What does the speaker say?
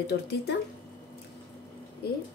Tortita y